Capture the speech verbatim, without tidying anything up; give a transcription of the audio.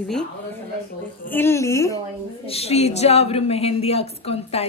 ಇಲ್ಲಿ ಶ್ರೀಜಾ ಅವರು ಮೆಹಂದಿ ಹಾಕ್ಸ್ಕೊಂತ.